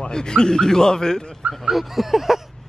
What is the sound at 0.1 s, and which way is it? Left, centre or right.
A man's voice, left.